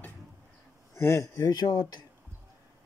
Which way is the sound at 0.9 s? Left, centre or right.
Left.